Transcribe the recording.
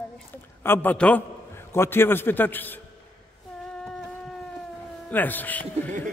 A pa to? Ko ti je vaspitačica? Ne znaš.